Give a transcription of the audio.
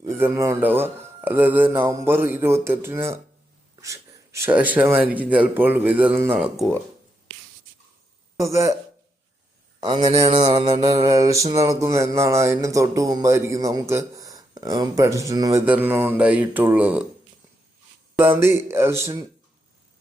വിതരണം ഉണ്ടാവുക. അതായത് നവംബർ 28-ന് ശേഷമായിരിക്കും ചിലപ്പോൾ വിതരണം നടക്കുക. ഒക്കെ അങ്ങനെയാണ് നടന്നത്. ഇലക്ഷൻ നടക്കുന്നത് എന്നാണ്, അതിന് തൊട്ട് മുമ്പായിരിക്കും നമുക്ക് പെൻഷൻ വിതരണം ഉണ്ടായിട്ടുള്ളത്. തീയതി ഇലക്ഷൻ.